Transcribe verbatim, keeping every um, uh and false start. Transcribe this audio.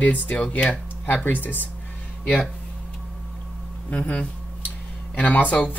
Did still, yeah. High Priestess. Yep. Mm-hmm. And I'm also